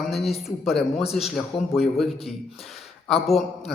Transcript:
Впевненість у перемозі шляхом бойових дій або